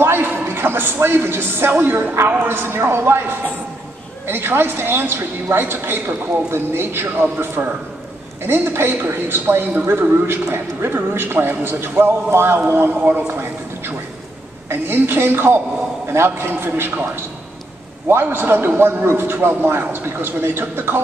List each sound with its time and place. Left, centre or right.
0.0 s a woman's voice: right
13.3 s a sound: right
14.7 s a woman's voice: right